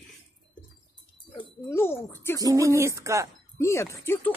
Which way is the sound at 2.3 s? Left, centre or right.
Centre.